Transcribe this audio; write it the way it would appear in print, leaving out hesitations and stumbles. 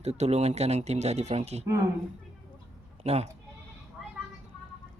Tutulungan ka ng Team Daddy Frankie. No.